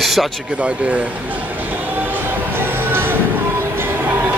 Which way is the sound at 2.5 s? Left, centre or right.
Right.